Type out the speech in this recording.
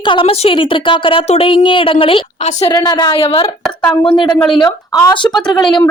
കളമശ്ശേരി, തൃക്കാക്കര തുടങ്ങിയയിടങ്ങളിൽ അശരണരായവർ തങ്ങുന്നിടങ്ങളിലും ആശുപത്രികളിലും.